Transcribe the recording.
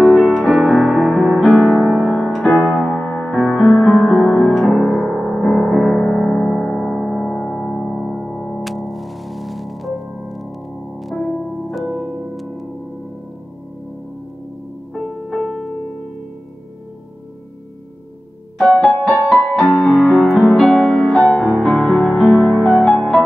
(no speech)